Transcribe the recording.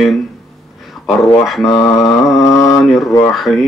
الرحمن الرحيم.